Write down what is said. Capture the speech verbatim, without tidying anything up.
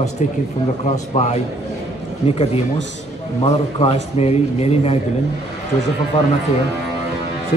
Was taken from the cross by Nicodemus, Mother of Christ Mary, Mary Magdalene, Joseph of Arimathea.